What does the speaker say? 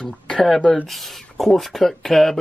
Some cabbage, coarse cut cabbage.